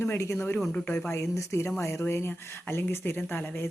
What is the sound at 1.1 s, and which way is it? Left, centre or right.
Speech, left.